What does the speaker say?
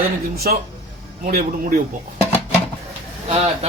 15 நிமிஷம் மூடியை போட்டு மூடி வைப்போம்.